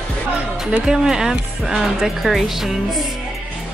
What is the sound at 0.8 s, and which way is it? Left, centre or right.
Speech, centre.